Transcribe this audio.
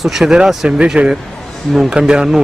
Succederà se invece non cambierà nulla?